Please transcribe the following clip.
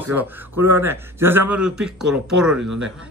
けど、これはね、ジャジャマルピッコロポロリのね。